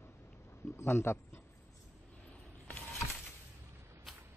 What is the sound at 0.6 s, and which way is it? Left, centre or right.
Speech, left.